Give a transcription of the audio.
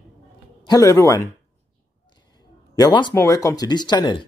Hello everyone. You are once more welcome to this channel.